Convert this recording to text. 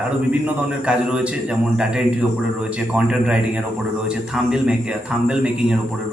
আরও বিভিন্ন ধরনের কাজ রয়েছে, যেমন ডাটা এন্ট্রির ওপরে রয়েছে, কন্টেন্ট রাইটিংয়ের ওপরে রয়েছে, থাম্বনেল মেকিংয়ের ওপরে।